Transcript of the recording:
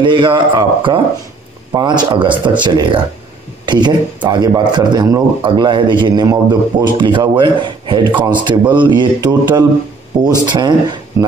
चलेगा आपका 5 अगस्त तक चलेगा। ठीक है, तो आगे बात करते हैं हम लोग। अगला है देखिए, name of the post लिखा हुआ है हेड कांस्टेबल। ये टोटल पोस्ट हैं।